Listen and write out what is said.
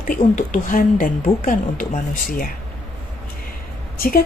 Untuk Tuhan dan bukan untuk manusia. Jika